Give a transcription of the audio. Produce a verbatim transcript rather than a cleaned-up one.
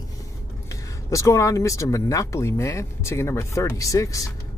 Let's go on to Mister Monopoly Man, ticket number thirty-six.